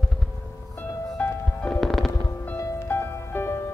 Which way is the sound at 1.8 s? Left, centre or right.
Centre.